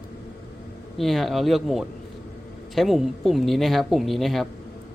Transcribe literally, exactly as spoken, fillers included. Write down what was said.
นี่ฮะเราเลือกโหมด ใช้ปุ่มปุ่มนี้นะครับ ปุ่มนี้นะครับ